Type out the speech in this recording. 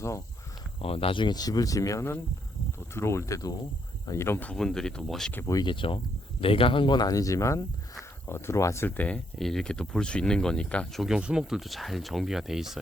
나중에 집을 지면은 또 들어올 때도 이런 부분들이 또 멋있게 보이겠죠. 내가 한 건 아니지만 들어왔을 때 이렇게 또 볼 수 있는 거니까 조경 수목들도 잘 정비가 돼 있어요.